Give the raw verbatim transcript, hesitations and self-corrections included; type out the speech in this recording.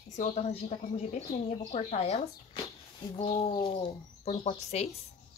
Esse outro arranjinho tá com as mudinhas bem pequenininhas, eu vou cortar elas e vou pôr no pote seis.